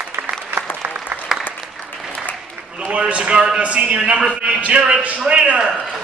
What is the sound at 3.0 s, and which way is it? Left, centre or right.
A man's voice, right.